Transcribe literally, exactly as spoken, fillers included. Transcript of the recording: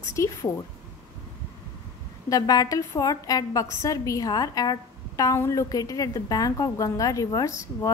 Sixty-four. The battle fought at Buxar, Bihar, a town located at the bank of Ganga rivers, was.